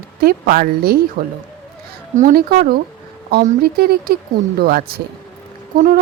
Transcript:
করতে পারলেই হলো। মনে করো অমৃতের একটি কুণ্ড আছে, কোনো।